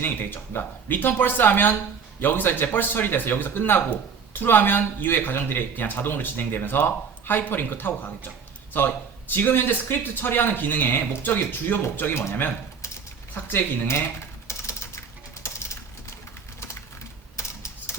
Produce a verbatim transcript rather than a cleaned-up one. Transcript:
진행이 되겠죠. 그러니까 return false 하면 여기서 이제 false 처리돼서 여기서 끝나고 true 하면 이후의 과정들이 그냥 자동으로 진행되면서 하이퍼링크 타고 가겠죠. 그래서 지금 현재 스크립트 처리하는 기능의 목적이, 주요 목적이 뭐냐면 삭제 기능의.